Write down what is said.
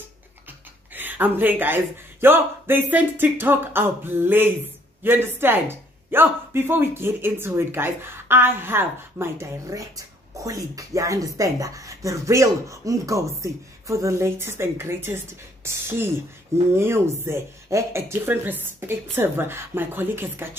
I'm playing, guys. Yo, they sent TikTok ablaze. You understand? Yo, before we get into it, guys, I have my direct colleague, you understand, the real Mgosi, for the latest and greatest tea news, a different perspective. My colleague has got